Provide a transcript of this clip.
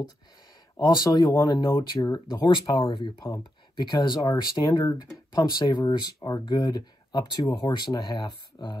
Also, you'll want to note the horsepower of your pump, because our standard pump savers are good up to a horse and a half.